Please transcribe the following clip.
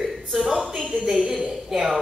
So don't think that they didn't. Now,